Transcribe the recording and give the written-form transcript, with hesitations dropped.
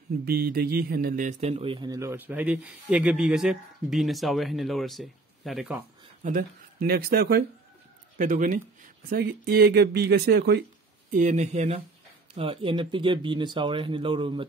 ꯕꯤꯗꯒꯤ ꯍꯦꯟꯅ less than ꯑꯣꯏ ꯍꯥꯏꯅ ꯂꯧꯔꯁꯤ꯫ ꯍꯥꯏꯗꯤ ꯑꯦꯒ ꯕꯤꯒꯁꯦ ꯕꯤꯅ ꯆꯥꯎꯋꯦ ꯍꯥꯏꯅ ꯂꯧꯔꯁꯦ, ꯌꯥꯔꯦꯀꯣ? ꯑꯗ ꯅꯦꯛꯁꯇ ꯑꯩꯈꯣꯏ ꯀꯩꯗꯧꯒꯅꯤ? ꯉꯁꯥꯏꯒꯤ ꯑꯦꯒ ꯕꯤꯒꯁꯦ ꯑꯩꯈꯣꯏ ꯑꯦꯅ ꯍꯦꯟꯅ, ꯑꯦꯅ ꯄꯤꯛꯑꯦ, ꯕꯤꯅ ꯆꯥꯎꯔꯦ ꯍꯥꯏꯅ ꯂꯧꯔꯕ।